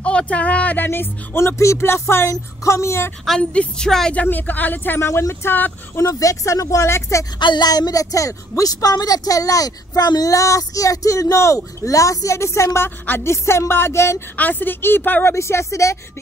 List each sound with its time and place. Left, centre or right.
0.0 s speech: centre; by 3.1 s left
3.3 s a woman's voice: centre
4.1 s speech: left
5.9 s speech: left
7.3 s a woman's voice: left
14.3 s speech: left
15.3 s speech: left